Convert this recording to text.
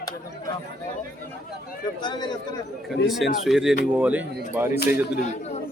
కంది సేను స్వేర్ చేయడానికి పోవాలి. భారీ సైజ్ ఎద్దులు ఇవి.